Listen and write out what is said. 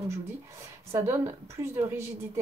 Comme je vous dis, ça donne plus de rigidité.